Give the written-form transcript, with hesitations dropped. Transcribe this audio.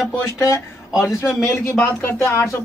Post है। और जिसमें मेल की बात करते हैं 800।